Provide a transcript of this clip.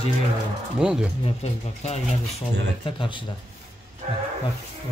Geliyor baba. Bunu mu diyor? Tabii bak, ta ileride solda, bak ta karşıda. Bak bak.